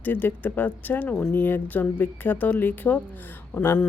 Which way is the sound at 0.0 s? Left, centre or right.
Left.